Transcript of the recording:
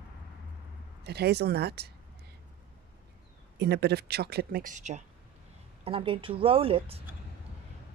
That hazelnut in a bit of chocolate mixture. And I'm going to roll it.